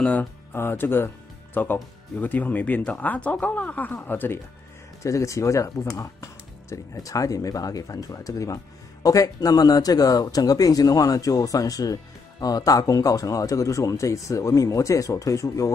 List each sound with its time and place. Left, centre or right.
0.0 s speech: centre
5.0 s speech: left